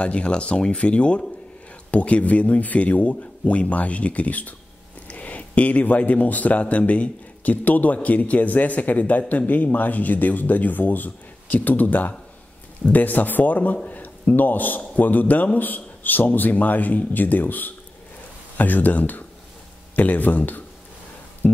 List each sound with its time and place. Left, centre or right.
0.0 s speech: left
13.8 s a sound: left
14.3 s speech: left